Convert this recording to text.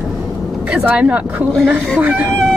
Because I'm not cool enough for them.